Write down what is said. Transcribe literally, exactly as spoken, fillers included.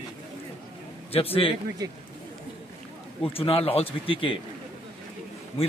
जब से उपचुनाव लाहौल स्पीति के।